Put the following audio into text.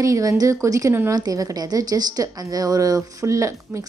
இது வந்து கொதிக்கணும்னா தேவை கிடையாது. ஜஸ்ட் அந்த ஒரு ஃபுல்லாக மிக்ஸ்.